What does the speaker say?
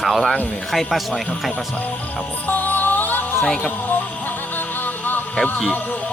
ขาวทั้งนี่ ไข่ปลาสอยครับไข่ปลาสอย ครับผม ใส่กับ แถวขี่